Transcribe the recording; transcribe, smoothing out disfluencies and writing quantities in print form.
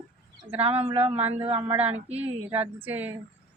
గ్రామంలో మందు అమ్మడానికి రద్దు.